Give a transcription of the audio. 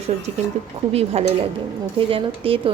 সবজি কিন্তু খুবই ভালো লাগে, মুখে যেন তেতো।